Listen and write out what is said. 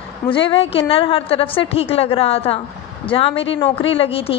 मुझे वह किन्नर हर तरफ से ठीक लग रहा था जहाँ मेरी नौकरी लगी थी।